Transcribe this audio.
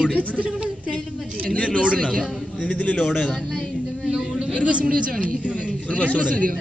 ഇനി ലോഡ് ഉണ്ടാക്കാം. ഇനി ഇതിൽ ലോഡ് ഏതാ? ഒരു ബസ്സും കൂടി വെച്ചാൽ മതി. ഒരു ബസ് കൂടെ. മതിയോ?